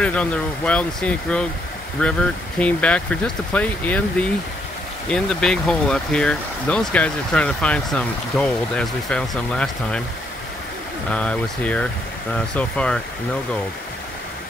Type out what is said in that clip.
On the Wild and Scenic Road River, came back for just to play in the big hole up here. Those guys are trying to find some gold, as we found some last time I was here. So far, no gold.